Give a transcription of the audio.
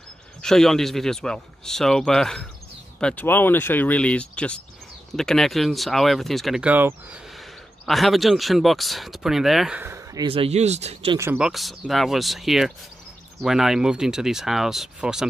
show you on this video as well. So, but what I want to show you really is just the connections, how everything's going to go. I have a junction box to put in there. It's a used junction box that was here when I moved into this house for some.